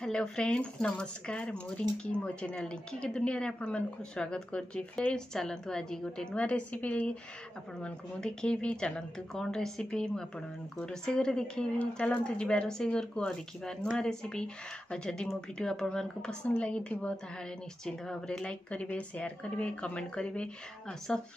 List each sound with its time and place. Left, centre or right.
0.0 s speech: centre
6.3 s a woman's voice: left